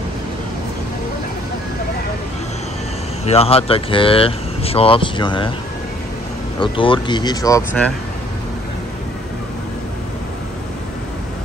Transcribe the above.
यहाँ तक है शॉप्स जो हैं, उतूर की ही शॉप्स हैं।